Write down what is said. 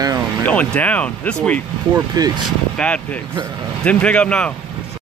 Going down this week. Poor picks. Bad picks. Didn't pick up now.